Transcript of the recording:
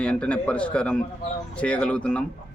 వెంటనే పరిష్కారం చేయగలుగుతున్నాం.